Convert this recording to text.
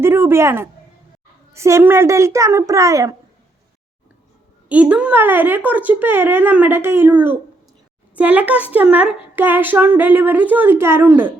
രൂപയാണ്. സെമി അഡൽട്ടാണ് പ്രായം. ഇതും വളരെ കുറച്ച് പേരെ നമ്മുടെ കയ്യിലുള്ളൂ. ചില customer cash on delivery ചോദിക്കാറുണ്ട്.